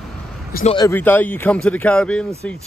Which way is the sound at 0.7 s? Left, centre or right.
Centre.